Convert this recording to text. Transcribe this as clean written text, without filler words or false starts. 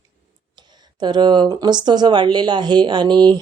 तर मस्त असं वाढलेलं आहे आणि.